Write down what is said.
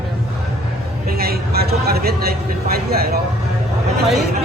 เป็นไงมาชกอาร์เบสในเป็นไฟต์ที่ไหนเรา ไฟต์